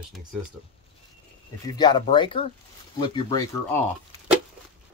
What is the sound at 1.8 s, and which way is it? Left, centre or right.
Speech, centre.